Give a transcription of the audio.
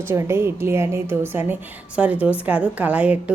అంటే ఇడ్లీ అని, దోశ అని, సారీ దోశ కాదు, కళాయట్టు.